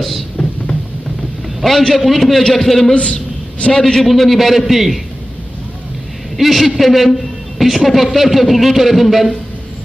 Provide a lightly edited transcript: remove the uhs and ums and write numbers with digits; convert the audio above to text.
Ancak unutmayacaklarımız sadece bundan ibaret değil. IŞİD denen psikopatlar topluluğu tarafından.